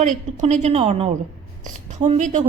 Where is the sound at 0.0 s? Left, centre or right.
Right.